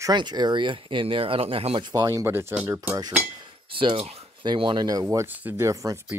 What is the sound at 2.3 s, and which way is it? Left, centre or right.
Speech, right.